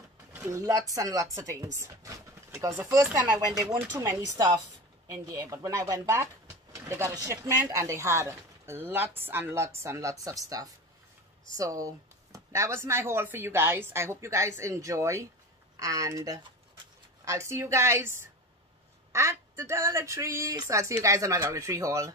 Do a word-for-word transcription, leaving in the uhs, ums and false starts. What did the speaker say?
Lots and lots of things. Because the first time I went, there weren't too many stuff in there. But when I went back, they got a shipment and they had lots and lots and lots of stuff. So that was my haul for you guys. I hope you guys enjoy. And I'll see you guys at the Dollar Tree. So I'll see you guys on my Dollar Tree haul.